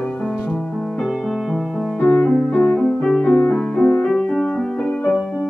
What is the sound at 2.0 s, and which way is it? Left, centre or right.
Music, left.